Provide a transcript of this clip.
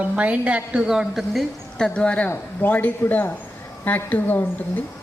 Mind యాక్టివ్గా ఉంటుంది, తద్వారా బాడీ కూడా యాక్టివ్గా ఉంటుంది.